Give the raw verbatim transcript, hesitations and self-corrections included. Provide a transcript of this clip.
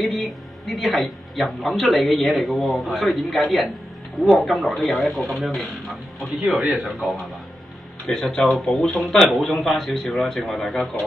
啲呢啲係人諗出嚟嘅嘢嚟嘅喎，咁所以點解啲人古往今來都有一個咁樣嘅疑問？我見 Hero 啲嘢想講係嘛？其實就補充都係補充翻少少啦，正話大家講。